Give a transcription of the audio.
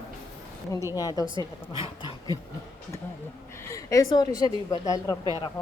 Hindi nga daw sila tumatanggap ng dollar. Eh, sorry siya, di ba? Dollar ang pera ko.